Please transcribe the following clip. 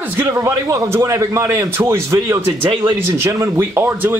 What's good, everybody? Welcome to one Epic My Damn Toys video. Today, ladies and gentlemen, we are doing